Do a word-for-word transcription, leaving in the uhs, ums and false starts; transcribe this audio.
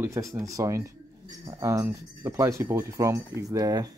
Tested and signed, and the place we bought it from is there.